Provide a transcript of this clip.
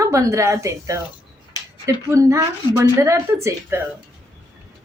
बंदरात येतं, ते पुन्हा बंदरातच येतं.